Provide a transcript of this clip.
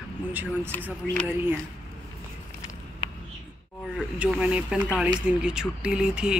मुंशी वंशी सब अंदर ही हैं। और जो मैंने 45 दिन की छुट्टी ली थी।